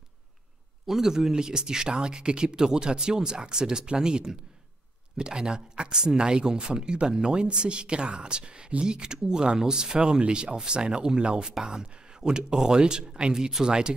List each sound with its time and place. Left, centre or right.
0.8 s speech: centre